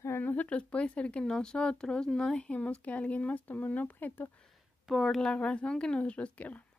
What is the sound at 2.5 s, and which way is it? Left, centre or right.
A woman's voice, left.